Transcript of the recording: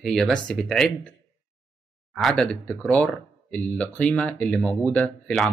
هي بس بتعد عدد التكرار القيمة اللي موجودة في العمود.